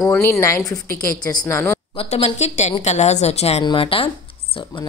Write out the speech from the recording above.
Only 950కే ఇచ్చేస్తున్నాను. మొత్తం మనకి 10 కలర్స్ వచ్చాయన్నమాట. సో మన